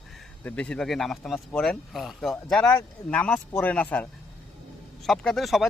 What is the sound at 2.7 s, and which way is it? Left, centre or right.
Speech, left.